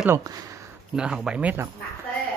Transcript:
Luôn, nở hậu 7 m lận.